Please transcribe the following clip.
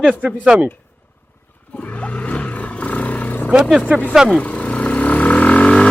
Z przepisami. Zgodnie z przepisami.